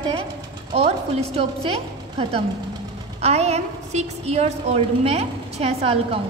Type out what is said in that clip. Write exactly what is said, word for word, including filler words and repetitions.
है और full stop से ख़त्म। I am six years old, मैं छः साल का हूँ।